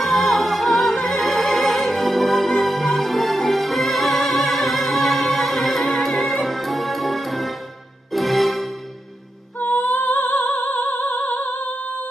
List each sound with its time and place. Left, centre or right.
0.0 s music: centre
9.6 s music: left